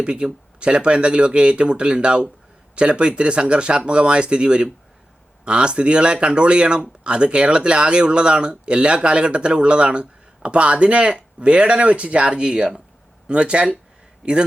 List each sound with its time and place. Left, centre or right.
0.0 s speech: right